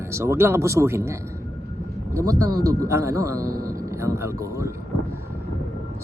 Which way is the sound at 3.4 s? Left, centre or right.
Right.